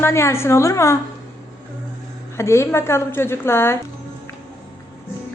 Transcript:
Yensin, olur mu? Hadi yiyin bakalım çocuklar.